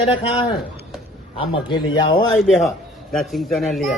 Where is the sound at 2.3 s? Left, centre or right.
Centre.